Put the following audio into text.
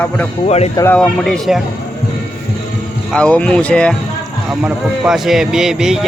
આપણે ફુવાળી તળાવવા મળી છે. આ ઓમું છે, અમારા પપ્પા છે, બે બે.